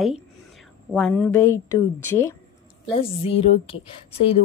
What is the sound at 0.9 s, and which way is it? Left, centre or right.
A woman's voice, centre.